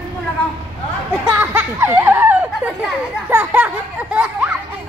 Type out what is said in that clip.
लगाओ।